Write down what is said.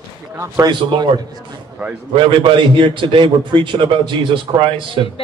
Praise the Lord. For everybody here today, we're preaching about Jesus Christ, and